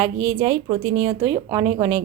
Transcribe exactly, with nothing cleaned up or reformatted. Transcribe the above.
এগিয়ে যাই প্রতিনিয়তই অনেক অনেক।